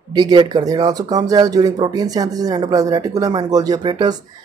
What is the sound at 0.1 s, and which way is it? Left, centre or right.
Speech, centre.